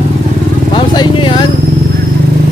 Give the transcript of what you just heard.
Ma'am, sa inyo yan.